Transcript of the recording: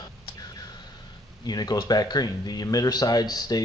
Unit goes back green. The emitter side